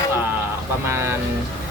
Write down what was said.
ประมาณ